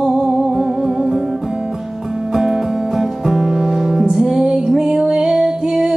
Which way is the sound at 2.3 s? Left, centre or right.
Centre.